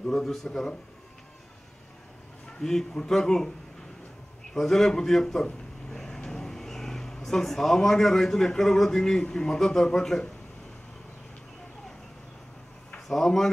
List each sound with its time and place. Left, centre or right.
0.0 s a man's voice: centre
2.6 s a man's voice: centre
4.6 s a man's voice: centre
13.1 s a man's voice: centre